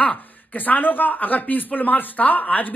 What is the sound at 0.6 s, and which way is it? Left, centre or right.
Speech, left.